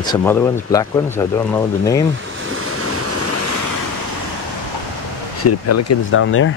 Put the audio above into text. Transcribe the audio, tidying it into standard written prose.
Some other ones, black ones, I don't know the name. See the pelicans down there?